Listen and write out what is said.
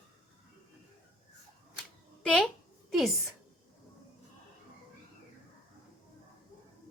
33.